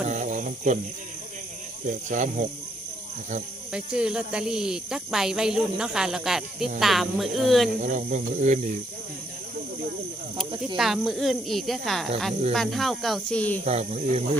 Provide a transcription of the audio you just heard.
ออกน้ำก้น836นะครับ ไปซื้อลอตเตอรี่จักใบวัยรุ่นเนาะค่ะ แล้วก็ติดตามมืออื่น ก็ลองเบิ่งมืออื่นอีก ติดตามมืออื่นอีกเด้อค่ะ ครับ อัน มื้ออื่น บ้านเฮา94 ครับมืออื่นมือ